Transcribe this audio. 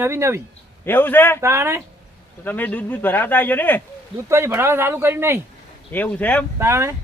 નવી નવી. એવું છે? તાણે. તો તમે દૂધ બૂધ ભરાવતા આવજો ને. દૂધ તો હજી ભરાવા ચાલુ કર્યું નહીં. એવું છે એમ? તાણે.